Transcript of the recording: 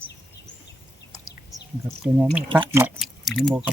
ครับ ตัวใหญ่มากปะเนี่ย เห็นบ่ครับ